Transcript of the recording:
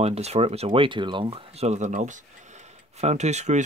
Winders for it, which are way too long, as well as the knobs. Found two screws.